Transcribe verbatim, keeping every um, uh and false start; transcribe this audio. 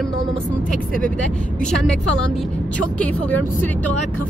Olmamasının tek sebebi de üşenmek falan değil. Çok keyif alıyorum. Sürekli olarak kafa